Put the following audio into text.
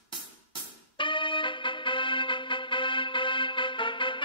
(no speech)